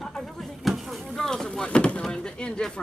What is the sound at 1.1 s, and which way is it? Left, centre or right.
Speech, centre.